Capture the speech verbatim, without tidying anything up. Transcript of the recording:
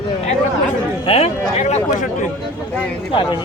হ্যাঁ, এক লাখ পঁয়ষট্টি।